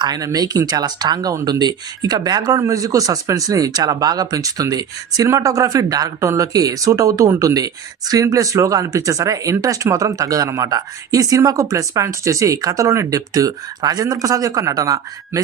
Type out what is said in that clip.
ఆయన మేకింగ్ చాలా స్ట్రాంగ్గా ఉంటుంది. ఇక బ్యాక్గ్రౌండ్ మ్యూజిక్ సస్పెన్స్ని చాలా బాగా పెంచుతుంది. సినిమాటోగ్రఫీ డార్క్ టోన్లోకి సూట్ అవుతూ ఉంటుంది. స్క్రీన్ ప్లే స్లోగా అనిపించే సరే ఇంట్రెస్ట్ మాత్రం తగ్గదనమాట. ఈ సినిమాకు ప్లస్ పాయింట్స్ వచ్చేసి కథలోని డెప్త్, రాజేంద్ర ప్రసాద్ యొక్క నటన.